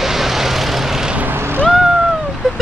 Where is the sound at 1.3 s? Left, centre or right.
Right.